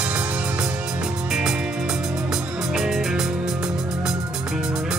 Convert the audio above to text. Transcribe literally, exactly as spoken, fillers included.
(no speech)